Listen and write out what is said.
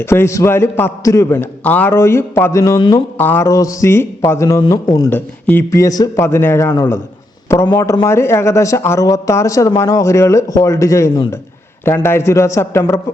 Face value 10 രൂപയാണ്. ROE 11ഉം ROC 11ഉം ഉണ്ട്. EPS 17ആണുള്ളത്. പ്രൊമോട്ടർമാർ ഏകദേശം 66% ഓഹരികൾ ഹോൾഡ് ചെയ്യുന്നുണ്ട്. 2020 സെപ്റ്റംബർ.